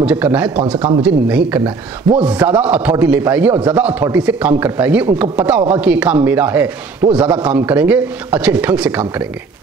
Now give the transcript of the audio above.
मुझे करना है, कौन सा काम मुझे नहीं करना है। वो ज्यादा अथॉरिटी ले पाएगी और ज्यादा अथॉरिटी से काम कर पाएगी। उनको पता होगा कि ये काम मेरा है, तो वो ज्यादा काम करेंगे, अच्छे ढंग से काम करेंगे।